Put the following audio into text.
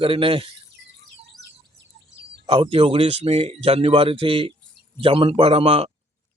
કરીને આવતી 19મી જાન્યુઆરીથી જામનપાડામાં.